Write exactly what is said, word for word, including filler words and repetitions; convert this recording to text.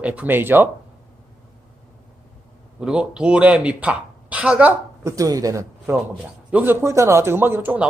F major, 그리고 도레미파, 파가 으뜸이 되는 그런 겁니다. 여기서 포인트 하나 나왔죠. 음악이 조금 나오.